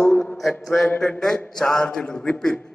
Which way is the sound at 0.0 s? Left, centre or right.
Left.